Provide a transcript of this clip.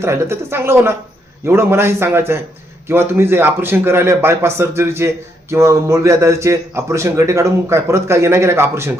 राहिलं तर ते चांगलं होणार, एवढं मला हे सांगायचं आहे. किंवा तुम्ही जे ऑपरेशन करायला बायपास सर्जरीचे किंवा मूळव्याधाचे ऑपरेशन गटे काढून काय परत काय येणार गेला का ऑपरेशन?